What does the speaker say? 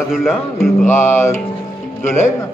De lin, le drap de laine.